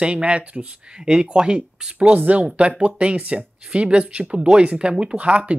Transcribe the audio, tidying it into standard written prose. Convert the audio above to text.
100 metros. Ele corre explosão, então é potência. Fibras do tipo 2, então é muito rápido.